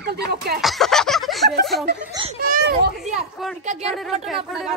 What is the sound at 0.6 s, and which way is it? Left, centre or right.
Speech, centre.